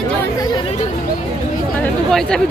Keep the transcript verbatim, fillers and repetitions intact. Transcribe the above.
तू कौन सा भी।